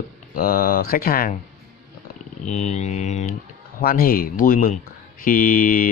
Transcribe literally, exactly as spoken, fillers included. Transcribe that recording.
Uh, khách hàng um, hoan hỉ vui mừng khi.